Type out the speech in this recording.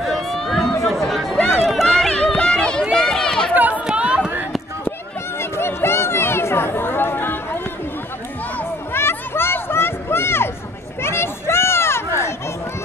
You got it, you got it, you got it! Let's go, Stop! Keep going, keep going! Last push, last push! Finish strong!